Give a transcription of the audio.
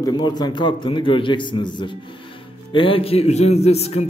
Ortadan kalktığını göreceksinizdir. Eğer ki üzerinizde sıkıntı